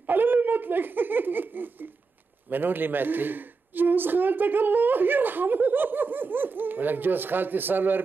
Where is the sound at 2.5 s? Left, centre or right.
Right.